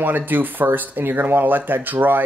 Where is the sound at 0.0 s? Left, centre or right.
Right.